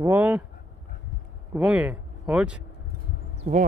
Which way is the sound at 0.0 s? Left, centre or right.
Centre.